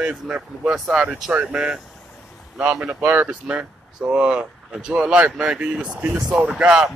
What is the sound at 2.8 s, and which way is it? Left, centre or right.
Speech, right.